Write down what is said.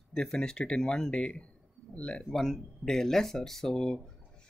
They finished it in one day, one day lesser. So.